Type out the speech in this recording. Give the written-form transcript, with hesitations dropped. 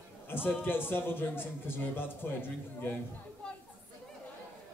I said get several drinks in because we're about to play a drinking game.